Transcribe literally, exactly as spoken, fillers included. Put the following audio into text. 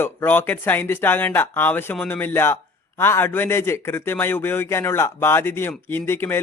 Rocket scientist ആകേണ്ട ആവശ്യമൊന്നുമില്ല. ആ advantage കൃത്യമായി ഉപയോഗിക്കാനുള്ള ബാധ്യതയും ഇന്ത്യക്ക് മേൽ.